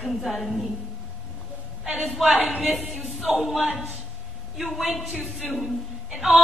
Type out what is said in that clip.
Comes out of me. That is why I miss you so much. You went too soon, and all.